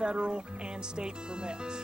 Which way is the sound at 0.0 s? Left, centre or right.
Right.